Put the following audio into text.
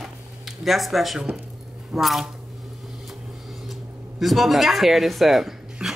That's special. Wow. This is what we got. Tear this up.